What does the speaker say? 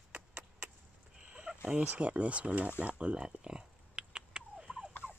I just get this one, not that one back there.